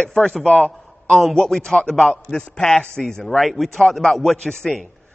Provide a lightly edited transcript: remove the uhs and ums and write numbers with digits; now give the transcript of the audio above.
First of all, on what we talked about this past season, right? We talked about what you're seeing.